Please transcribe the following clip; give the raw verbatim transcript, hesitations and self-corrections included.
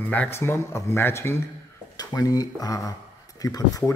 Maximum of matching twenty, uh, if you put forty.